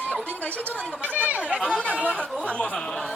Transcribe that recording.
어딘가에 실존하는 것만 같아요. 너무나 우아하고. 우와.